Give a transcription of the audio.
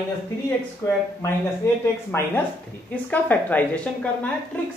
3x square minus 8x minus 3। इसका factorisation करना है। ट्रिक।